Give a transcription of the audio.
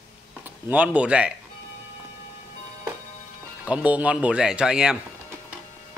Ngon bổ rẻ. Combo ngon bổ rẻ cho anh em.